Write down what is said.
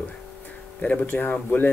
प्यारे बच्चों, यहाँ बोले।